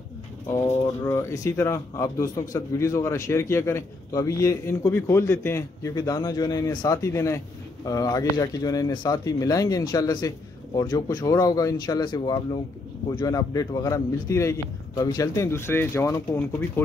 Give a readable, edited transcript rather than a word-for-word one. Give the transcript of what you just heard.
और इसी तरह आप दोस्तों के साथ वीडियोस वगैरह शेयर किया करें। तो अभी ये इनको भी खोल देते हैं क्योंकि दाना जो है ना इन्हें साथ ही देना है, आगे जाके जो है ना इन्हें साथ ही मिलाएंगे इंशाल्लाह से। और जो कुछ हो रहा होगा इंशाल्लाह से वो आप लोगों को जो है ना अपडेट वगैरह मिलती रहेगी। तो अभी चलते हैं दूसरे जवानों को, उनको भी खोल।